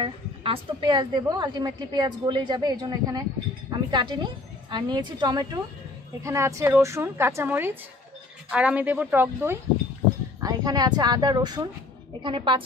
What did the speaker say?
আস্ত পেঁয়াজ দেবো, আলটিমেটলি পেঁয়াজ গলেই যাবে, এই জন্য এখানে আমি কাটিনি। আর নিয়েছি টমেটো, এখানে আছে রসুন, কাঁচামরিচ, আর আমি দেবো টক দই। আর এখানে আছে আদা রসুন, এখানে 5